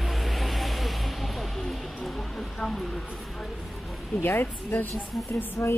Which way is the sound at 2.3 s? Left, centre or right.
Centre.